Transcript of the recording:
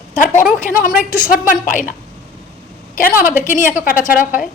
তারপরেও কেন আমরা একটু সম্মান পাই না? কেন আমাদেরকে নিয়ে এত কাটাছাড়া হয়?